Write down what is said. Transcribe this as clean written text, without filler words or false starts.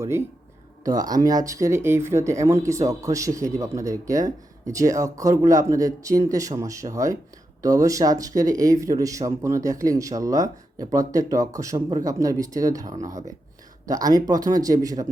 করি। তো আমি আজকের এই ভিডিওতে এমন কিছু অক্ষর শিখিয়ে দিব আপনাদেরকে, যে অক্ষরগুলো আপনাদের চিনতে সমস্যা হয়। তো অবশ্যই আজকের এই ভিডিওটি সম্পূর্ণ দেখলে ইনশাল্লাহ প্রত্যেকটা অক্ষর সম্পর্কে আপনার বিস্তারিত ধারণা হবে। তো আমি প্রথমে যে বিষয়টা।